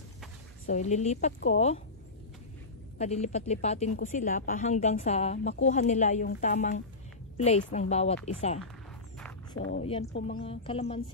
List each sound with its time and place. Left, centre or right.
0.7 s a woman's voice: left
3.0 s a woman's voice: centre
9.8 s speech: centre